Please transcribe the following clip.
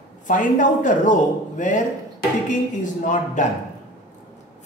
Find out a row where ticking is not done.